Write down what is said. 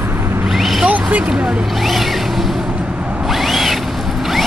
Don't think about it.